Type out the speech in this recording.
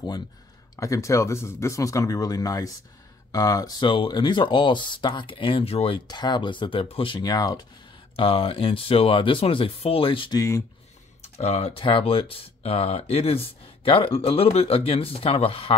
One. I can tell this one's going to be really nice. And these are all stock Android tablets that they're pushing out. And so this one is a full HD tablet. It is got a little bit, again, this is kind of a